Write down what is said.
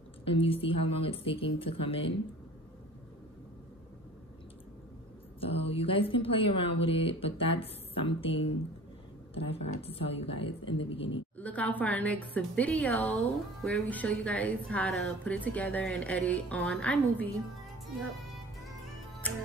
And you see how long it's taking to come in. So you guys can play around with it, but that's something that I forgot to tell you guys in the beginning. Look out for our next video where we show you guys how to put it together and edit on iMovie. Yep.